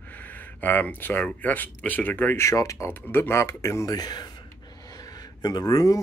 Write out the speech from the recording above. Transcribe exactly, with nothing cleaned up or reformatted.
Um, so yes, this is a great shot of the map in the in the room.